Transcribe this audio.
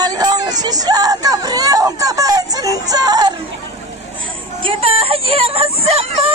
Long shisha ka briew kaba jynjar. Kiba ha ïing ha sem